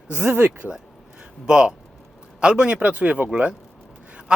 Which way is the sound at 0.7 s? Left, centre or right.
Centre.